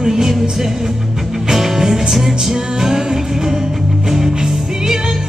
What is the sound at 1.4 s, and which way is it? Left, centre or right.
Music, centre.